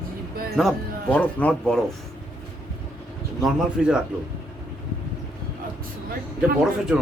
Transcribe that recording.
না না, বরফ, নট বরফ, নর্মাল ফ্রিজে রাখলো। এটা বরফের জন্য।